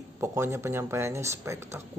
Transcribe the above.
Pokoknya penyampaiannya spektakuler.